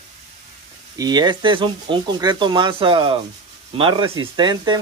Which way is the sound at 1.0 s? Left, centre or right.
Centre.